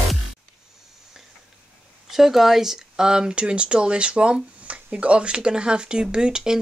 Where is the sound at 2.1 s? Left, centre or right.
Centre.